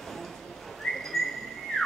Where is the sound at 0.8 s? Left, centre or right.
Centre.